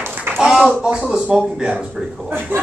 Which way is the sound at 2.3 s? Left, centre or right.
Right.